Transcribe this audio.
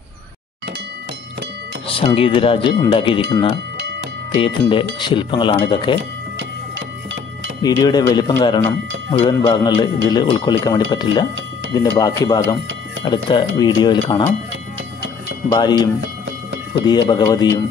സംഗീതരാജ് ഉണ്ടാക്കിയിരിക്കുന്ന തെയ്യത്തിന്റെ ശില്പങ്ങളാണിതൊക്കെ. വീഡിയോയുടെ വലിപ്പം കാരണം മുഴുവൻ ഭാഗങ്ങൾ ഇതിൽ ഉൾക്കൊള്ളിക്കാൻ വേണ്ടി പറ്റില്ല. ഇതിന്റെ ബാക്കി ഭാഗം അടുത്ത വീഡിയോയിൽ കാണാം. ബാലിയും പുതിയ ഭഗവതിയും.